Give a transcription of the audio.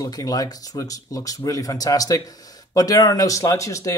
Looking like it looks really fantastic. But there are no slouches. They